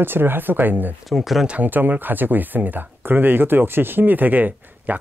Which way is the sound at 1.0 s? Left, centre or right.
Centre.